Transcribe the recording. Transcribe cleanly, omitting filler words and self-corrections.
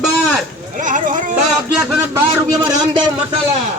12, 1112 રૂપિયામાં રામદેવ મસાલા.